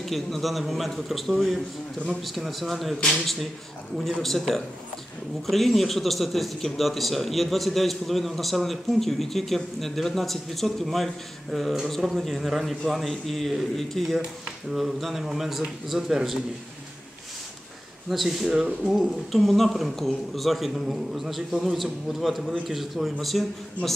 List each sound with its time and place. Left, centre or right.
0.0 s a man's voice: centre
18.1 s a man's voice: centre